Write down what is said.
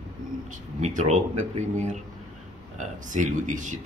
В метро, например, все люди.